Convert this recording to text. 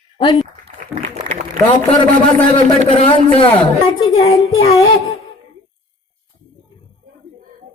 Doctor Babasaheb आंबेडकरांचा. जयंती आहे.